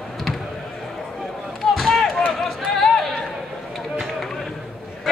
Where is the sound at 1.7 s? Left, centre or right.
Centre.